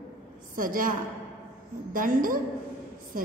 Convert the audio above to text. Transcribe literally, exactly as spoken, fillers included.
सजा, दंड।